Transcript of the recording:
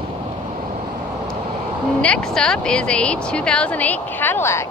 Next up is a 2008 Cadillac.